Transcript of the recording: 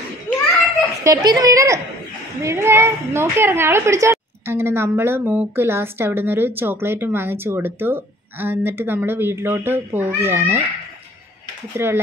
സ്റ്റെപ്പിന്ന് വീഴരുത്, വീഴുവേ, നോക്കി ഇറങ്ങാം, അവളെ പിടിച്ചോ. അങ്ങനെ നമ്മൾ മോക്ക് ലാസ്റ്റ് അവിടെ നിന്നൊരു ചോക്ലേറ്റും വാങ്ങിച്ചു കൊടുത്തു. എന്നിട്ട് നമ്മൾ വീട്ടിലോട്ട് പോവുകയാണ്. ഇത്രയുള്ള.